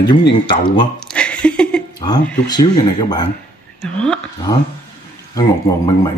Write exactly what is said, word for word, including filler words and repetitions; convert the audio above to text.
Giống như ăn trầu á. Đó, chút xíu như này các bạn. Đó. Đó. Nó ngọt ngọt mặn mặn.